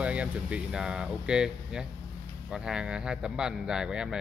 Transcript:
Anh em chuẩn bị là ok nhé. Còn hàng hai tấm bàn dài của em này.